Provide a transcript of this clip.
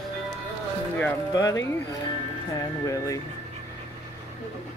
We got Buddy and Willie.